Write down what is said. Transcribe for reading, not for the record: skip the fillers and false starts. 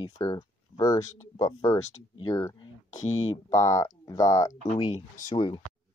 But first, your ki ba va ui swu.